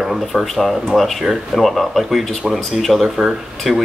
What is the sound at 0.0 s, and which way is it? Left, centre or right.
Speech, centre.